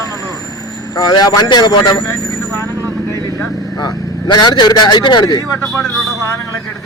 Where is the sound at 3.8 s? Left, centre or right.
Left.